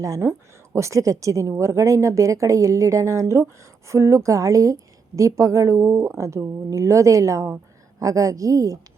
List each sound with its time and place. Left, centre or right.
0.0 s a woman's voice: right